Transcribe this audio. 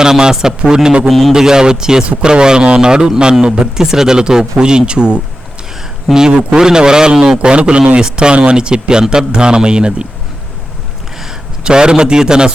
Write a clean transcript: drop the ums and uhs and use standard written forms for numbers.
మాస పూర్ణిమకు ముందుగా వచ్చే శుక్రవారం నాడు నన్ను భక్తి శ్రద్ధలతో పూజించు, నీవు కోరిన వరాలను కానుకలను ఇస్తాను అని చెప్పి అంతర్ధానమైనది. చారుమతి తన